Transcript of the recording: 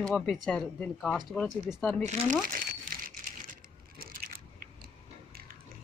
పంపించారు. దీని కాస్ట్ కూడా చూపిస్తాను మీకు నేను.